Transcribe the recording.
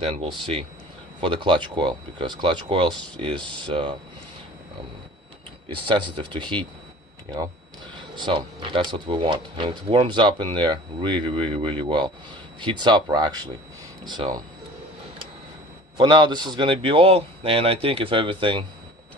Then we'll see for the clutch coil, because clutch coils is sensitive to heat, you know. So that's what we want, and it warms up in there really, really, really well. It heats up actually. So for now, this is going to be all, and I think if everything